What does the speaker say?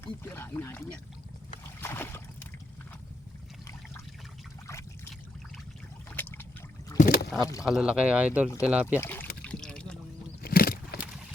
Titirahin natin yan. Napakalalaki, idol, tilapia.